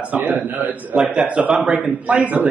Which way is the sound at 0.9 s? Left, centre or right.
Centre.